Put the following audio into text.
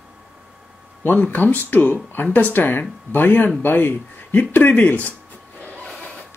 One comes to understand by and by, it reveals.